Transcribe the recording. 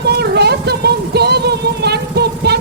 ரோசமும் கோபமும் அன்பும்.